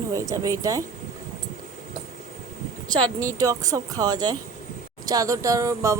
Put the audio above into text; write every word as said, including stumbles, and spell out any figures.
হয়ে যাবে এটায়। চাটনি টক সব খাওয়া যায়। চাদরটার বাবা।